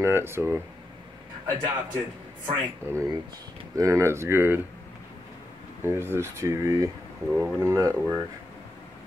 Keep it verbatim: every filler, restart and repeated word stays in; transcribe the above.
So adopted Frank. I mean, it's, the internet's good. Here's this T V. Go over to network.